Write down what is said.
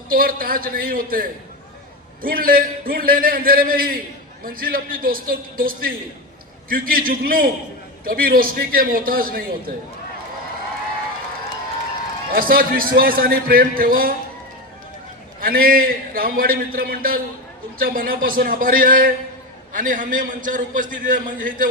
तो और ताज नहीं होते. ढूंढ लेने अंधेरे में ही मंजिल अपनी दोस्तों दोस्ती, क्योंकि जुगनू कभी रोशनी के मोहताज नहीं होते. असाच विश्वास आणि प्रेम ठेवा आणि रामवाडी मित्रमंडळ तुमच्या मनापासून आभारी आहे आणि आम्ही मंचावर उपस्थित आहे, म्हणजे इथे.